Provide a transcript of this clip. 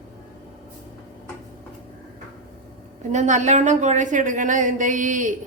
പിന്നെ നല്ലവണ്ണം കുഴച്ചെടുക്കണം. ഇതിന്റെ ഈ